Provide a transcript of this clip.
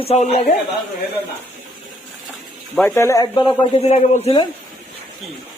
চাউল লাগে ভাই? তাহলে এক বেলা কয় কেজি লাগে বলছিলেন?